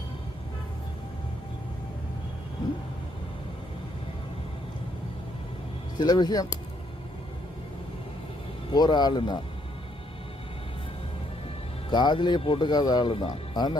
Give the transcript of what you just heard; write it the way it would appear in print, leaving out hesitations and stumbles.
சில விஷயம் போகிற ஆளுனா, காதிலேயே போட்டுக்காத ஆளுனா. ஆனால்.